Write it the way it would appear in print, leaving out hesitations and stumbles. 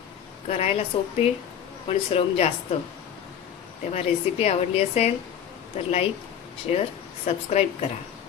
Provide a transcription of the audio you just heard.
करायला सोपी पण श्रम जास्त. तेव्हा रेसिपी आवडली असेल तर like, share, subscribe करा.